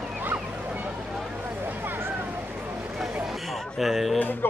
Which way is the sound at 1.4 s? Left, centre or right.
Right.